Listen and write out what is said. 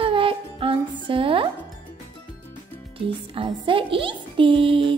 Correct answer. This answer is this.